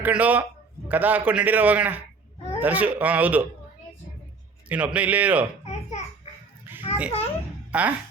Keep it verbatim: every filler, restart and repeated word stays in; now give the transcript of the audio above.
ಹಾಕೊಂಡು ಕದ ಹಾಕೊಂಡು ನಡೀರ, ಹೋಗೋಣ. ದರ್ಶು. ಹಾಂ, ಹೌದು, ನೀನು ಒಬ್ಬನೇ ಇಲ್ಲೇ ಇರು. ಹಾಂ.